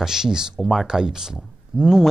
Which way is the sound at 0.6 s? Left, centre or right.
Centre.